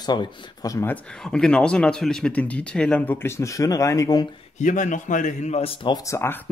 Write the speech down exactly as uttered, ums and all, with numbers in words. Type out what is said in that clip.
Sorry, Frosch im Hals. Und genauso natürlich mit den Detailern wirklich eine schöne Reinigung. Hierbei nochmal der Hinweis darauf zu achten,